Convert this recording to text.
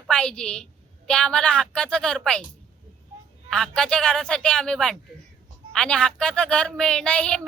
पाहिजे ते आम्हाला हक्काचं घर पाहिजे. हक्काच्या घरासाठी आम्ही भांडतो आणि हक्काचं घर मिळणं हे.